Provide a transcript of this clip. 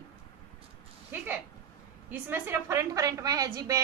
ठीक है। इसमें सिर्फ फ्रंट फ्रंट में है जी, बैक।